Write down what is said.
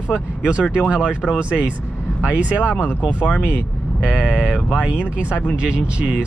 E eu sorteio um relógio pra vocês. Aí, sei lá, mano, conforme vai indo, quem sabe um dia a gente